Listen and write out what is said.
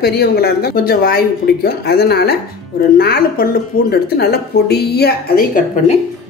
பெரியவங்களாக இருந்தால் கொஞ்சம் வாய்வு பிடிக்கும். அதனால் ஒரு 4 பல்லு பூண்டு எடுத்து நல்லா பொடியாக அதையும் கட் பண்ணி.